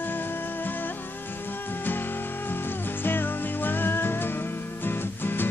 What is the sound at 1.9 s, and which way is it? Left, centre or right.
Music, left.